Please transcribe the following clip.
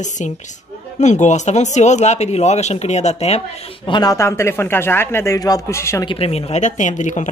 Simples. Não gosta, tava ansioso lá pra ele ir logo, achando que não ia dar tempo. O Ronaldo tava no telefone com a Jaque, né? Daí o Divaldo cochichando aqui pra mim. Não vai dar tempo dele comprar.